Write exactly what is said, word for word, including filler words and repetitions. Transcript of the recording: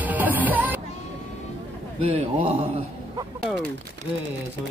네, 와. 네, 저희.